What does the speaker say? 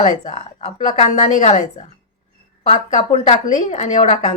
घालायचा, आपला कांदा नाही घालायचा. पात कापून टाकली आणि एवढा कांदा.